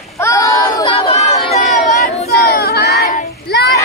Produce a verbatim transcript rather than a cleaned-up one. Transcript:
Oh, the world so high.